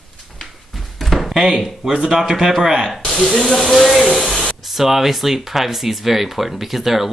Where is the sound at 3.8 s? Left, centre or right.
Centre.